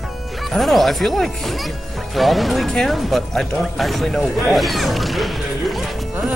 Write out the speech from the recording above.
I don't know, I feel like he probably can, but I don't actually know what.